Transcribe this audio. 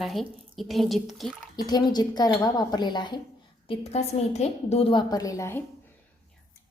आहे. इथे मी जितका रवा वापरलेला आहे तितकाच मी इथे दूध वापरलेलं आहे.